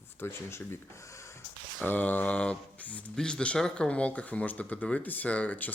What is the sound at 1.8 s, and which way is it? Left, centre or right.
Speech, left.